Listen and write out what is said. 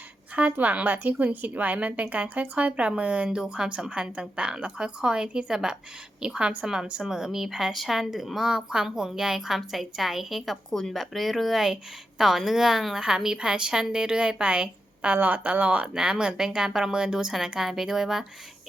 คาดหวังแบบที่คุณคิดไว้ มันเป็นการค่อยๆ ประเมินดูความสัมพันธ์ต่างๆ แล้วค่อยๆ ที่จะแบบมีความสม่ำเสมอ มี passion หรือมอบความห่วงใย ความใส่ใจให้กับคุณแบบเรื่อยๆ ต่อเนื่องนะคะ มี passion เรื่อยๆ ไปตลอดๆนะ เหมือนเป็นการประเมินดูสถานการณ์ไปด้วยว่า